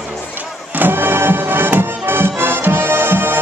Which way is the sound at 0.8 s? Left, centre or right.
Right.